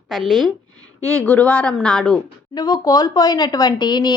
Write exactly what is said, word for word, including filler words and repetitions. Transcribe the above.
తల్లి, ఈ గురువారం నాడు నువ్వు కోల్పోయినటువంటి నీ